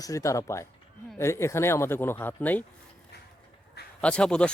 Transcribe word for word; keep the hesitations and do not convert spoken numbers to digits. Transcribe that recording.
তারা পায়, এ- এখানে আমাদের কোনো হাত নেই। আচ্ছা আপু, দর্শক।